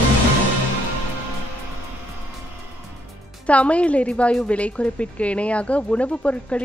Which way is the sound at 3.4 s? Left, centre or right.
Left.